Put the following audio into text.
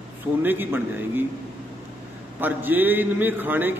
सोने की बन जाएंगी, पर जे इनमें खाने।